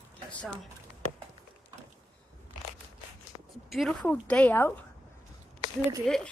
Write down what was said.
So, it's a beautiful day out. Look at it.